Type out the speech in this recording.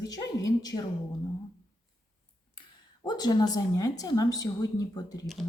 Зазвичай він червоного. Отже, на заняття нам сьогодні потрібно.